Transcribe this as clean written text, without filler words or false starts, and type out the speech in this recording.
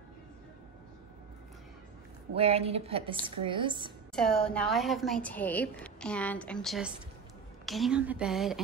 where I need to put the screws. So now I have my tape and I'm just getting on the bed.